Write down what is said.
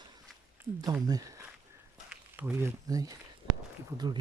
Domy po jednej i po drugiej.